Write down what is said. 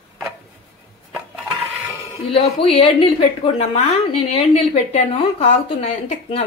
ఈలోపు ఏడు నీళ్ళు పెట్టుకోండి అమ్మా. నేను ఏడు నీళ్ళు పెట్టాను, కాగుతున్నాయి. అంటే.